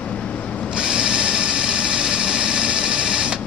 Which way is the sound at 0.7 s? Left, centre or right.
Centre.